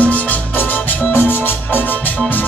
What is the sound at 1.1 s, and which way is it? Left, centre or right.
Music, left.